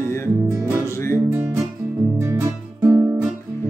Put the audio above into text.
Ножи.